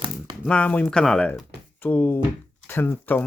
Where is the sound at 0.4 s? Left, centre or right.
Left.